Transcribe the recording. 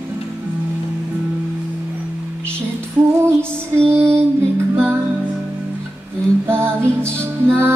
Że twój synek ma wybawić nas.